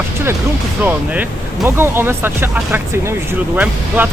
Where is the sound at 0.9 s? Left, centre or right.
Centre.